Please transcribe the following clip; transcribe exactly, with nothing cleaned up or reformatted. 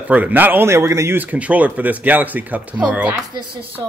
Further. Not only are we gonna use controller for this Galaxy Cup tomorrow. Oh gosh, this is so